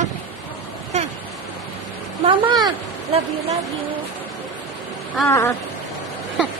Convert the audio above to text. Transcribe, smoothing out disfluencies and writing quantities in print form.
Mama, love you, love you. Ah.